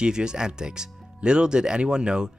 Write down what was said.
Mischievous antics. Little did anyone know